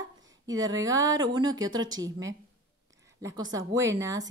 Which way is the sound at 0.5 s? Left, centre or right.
Centre.